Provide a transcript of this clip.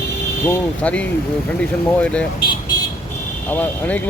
થોડું સારી કન્ડિશનમાં હોય એટલે આવા અનેક.